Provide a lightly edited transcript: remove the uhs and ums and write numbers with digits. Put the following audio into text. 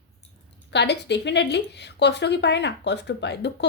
Courage definitely কষ্ট কি পায় না? কষ্ট পায়, দুঃখ।